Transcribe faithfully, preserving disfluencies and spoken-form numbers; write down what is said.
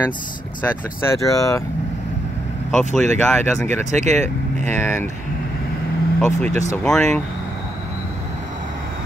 Et cetera, et cetera. Hopefully the guy doesn't get a ticket, and hopefully just a warning.